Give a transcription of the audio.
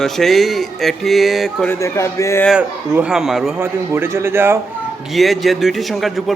তো সেই এটি করে দেখাবে রুহামা। রুহামা, তুমি বোর্ডে চলে যাও, গিয়ে যে দুইটি সংখ্যার যোগফল।